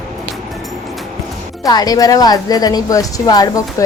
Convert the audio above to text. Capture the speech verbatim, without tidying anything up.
साडेबारा वाजलेत आणि बसची वाट बघतोय.